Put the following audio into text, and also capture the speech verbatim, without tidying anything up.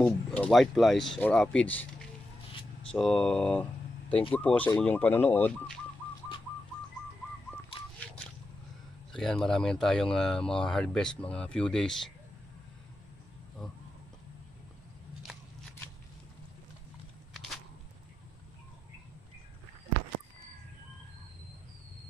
Uh, white flies or aphids. So, thank you po sa inyong panonood. So yan, marami na tayong uh, mga harvest, mga few days. Oh.